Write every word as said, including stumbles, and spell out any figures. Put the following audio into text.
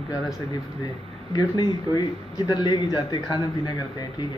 प्यारा सा गिफ्ट दें, गिफ्ट नहीं कोई किधर लेके जाते, खाना पीना करते हैं, ठीक है।